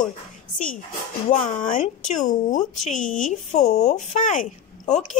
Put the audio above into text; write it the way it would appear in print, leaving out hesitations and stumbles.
See, 1, 2, 3, 4, 5. Okay.